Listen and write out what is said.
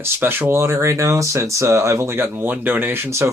special on it right now since I've only gotten one donation so